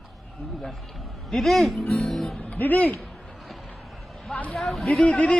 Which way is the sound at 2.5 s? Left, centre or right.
Left.